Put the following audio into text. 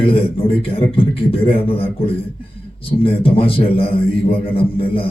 ಹೇಳಿದೆ, ನೋಡಿ, ಕ್ಯಾರೆಕ್ಟರ್ಗೆ ಬೇರೆ ಅನ್ನೋದು ಹಾಕೊಳ್ಳಿ, ಸುಮ್ಮನೆ ತಮಾಷೆ ಅಲ್ಲ. ಇವಾಗ ನಮ್ಮನ್ನೆಲ್ಲ.